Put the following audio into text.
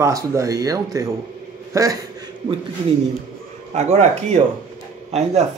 Espaço daí é um terror. É muito pequenininho. Agora aqui, ó, ainda.